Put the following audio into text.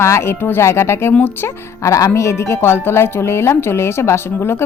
মা এঁটো জায়গাটাকে মুছছে, আর আমি এদিকে কলতলায় চলে এলাম। চলে এসে বাসনগুলোকে